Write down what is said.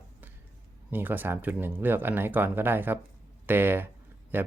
นี่ก็ 3.1 เลือกอันไหนก่อนก็ได้ครับ แต่อย่า